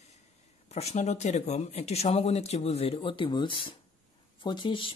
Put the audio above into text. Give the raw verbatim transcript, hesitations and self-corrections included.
প্রশ্নটা হচ্ছে এরকম, একটি সমকোণী ত্রিভুজের অতিভুজ পঁচিশ।